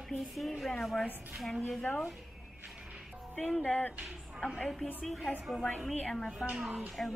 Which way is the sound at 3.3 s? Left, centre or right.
Left.